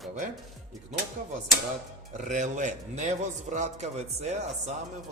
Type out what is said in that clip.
КВ і кнопка возврат реле. Не возврат КВЦ, а саме.